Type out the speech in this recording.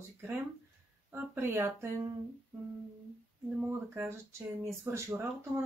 Крем. Приятен, не мога да кажа, че ми е свършил работа, но